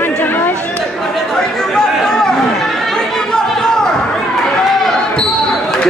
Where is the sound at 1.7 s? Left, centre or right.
Centre.